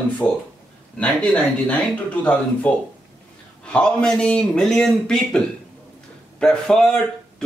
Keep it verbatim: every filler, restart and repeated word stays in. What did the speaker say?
Four, nineteen ninety-nine to two thousand four. How many million people preferred